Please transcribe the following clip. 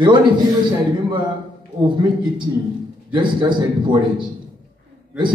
The only thing which I remember of me eating, just rice and porridge. Rice.